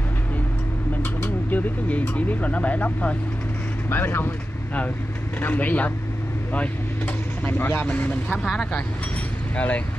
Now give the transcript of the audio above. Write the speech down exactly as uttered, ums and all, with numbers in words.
Thì mình cũng chưa biết cái gì, chỉ biết là nó bể lóc thôi. Bể bên hông. Ừ. Năm nghĩ vậy. Rồi. Cái này mình ra mình mình khám phá nó coi. Ra liền.